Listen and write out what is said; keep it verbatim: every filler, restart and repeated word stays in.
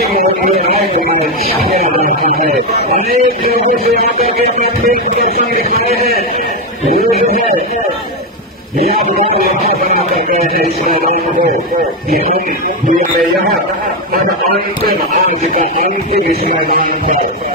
निर्णायक मैच खेला जा रहा है। अनेक जगहों से आकर के अपना खेल प्रदर्शन दिखाए हैं, वो जो है यादगार लम्हा बना कर गए हैं इस मैदान को कि हम दुनिया में यहाँ अब अंतिम आज का अंतिम इस मैदान पर।